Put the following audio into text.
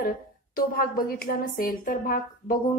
तो भाग बघितला नसेल तर भाग बघून.